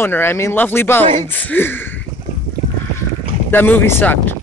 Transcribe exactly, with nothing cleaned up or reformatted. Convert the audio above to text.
I mean Lovely Bones. That movie sucked.